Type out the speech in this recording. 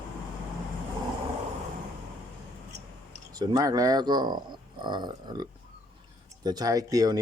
ส่วนมากแล้วก็ จะใช้เกลียวนี้